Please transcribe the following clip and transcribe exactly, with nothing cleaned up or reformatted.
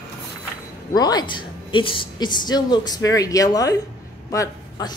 Right, it's it still looks very yellow, but I